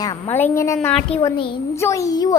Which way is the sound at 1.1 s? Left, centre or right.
Centre.